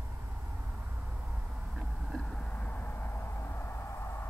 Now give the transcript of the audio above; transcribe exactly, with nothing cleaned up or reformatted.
(no speech)